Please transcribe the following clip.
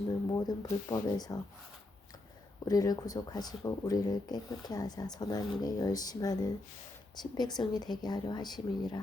모든 불법에서 우리를 구속하시고 우리를 깨끗게 하사 선한 일에 열심하는 친백성이 되게 하려 하심이니라.